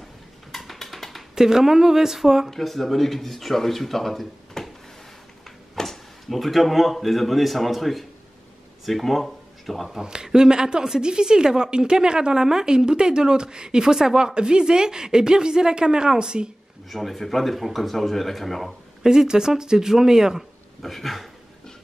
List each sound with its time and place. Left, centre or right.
0.5 s a sound: centre
1.3 s speech: centre
2.5 s speech: centre
5.8 s speech: centre
9.9 s a woman's voice: centre
16.9 s speech: centre
19.0 s speech: centre
20.8 s speech: centre